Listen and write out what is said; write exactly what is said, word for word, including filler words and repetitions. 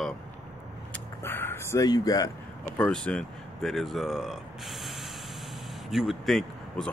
Uh, say you got a person that is, uh, you would think was a